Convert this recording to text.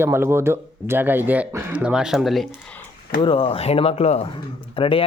ಮಲಗೋದು ಜಾಗ ಇದೆ ನಮ್ಮ ಆಶ್ರಮದಲ್ಲಿ. ಇವರು ಹೆಣ್ಮಕ್ಳು ರೆಡಿ.